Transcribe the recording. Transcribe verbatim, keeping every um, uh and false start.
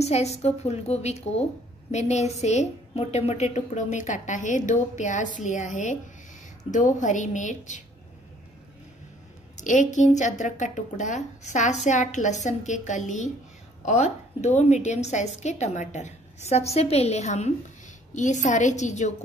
Size को फूलगोभी को मैंने इसे मोटे मोटे टुकड़ों में काटा है। दो प्याज लिया है, दो हरी मिर्च, एक इंच अदरक का टुकड़ा, सात से आठ लहसुन के कली और दो मीडियम साइज के टमाटर। सबसे पहले हम ये सारे चीज़ों को।